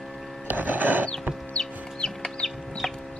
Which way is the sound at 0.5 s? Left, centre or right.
Right.